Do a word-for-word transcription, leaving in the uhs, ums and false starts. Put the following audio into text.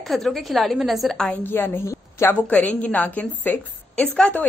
खतरों के खिलाड़ी में नजर आएंगी या नहीं, क्या वो करेंगी नागिन सिक्स, इसका तो।